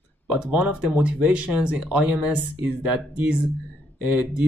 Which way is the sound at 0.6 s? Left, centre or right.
Right.